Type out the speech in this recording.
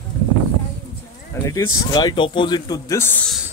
And it is right opposite to this.